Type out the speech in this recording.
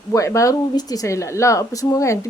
Buat baru mesti saya lap-lap apa semua kan.